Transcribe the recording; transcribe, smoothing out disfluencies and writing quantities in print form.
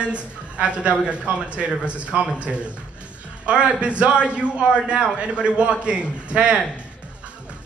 After that, we got commentator versus commentator. All right, Bizarre, you are now. Anybody walking? 10.